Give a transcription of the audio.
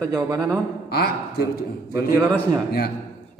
Jawabannya naon? A tilu. Berarti leresnya. Nya.